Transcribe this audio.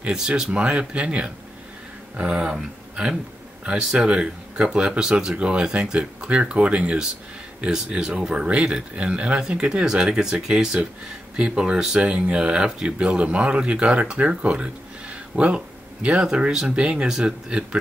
It's just my opinion. I said a couple episodes ago, I think that clearcoating is overrated, and I think it is. I think it's a case of people are saying after you build a model, you got to clear coat it. Well, yeah, the reason being is it